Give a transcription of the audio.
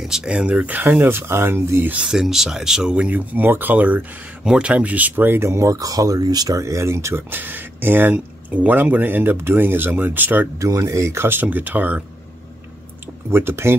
And they're kind of on the thin side. So when you more color, more times you spray, the more color you start adding to it. And what I'm going to end up doing is I'm going to start doing a custom guitar with the paint.